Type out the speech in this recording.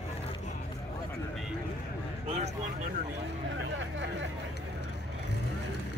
Underneath. Well, there's one underneath.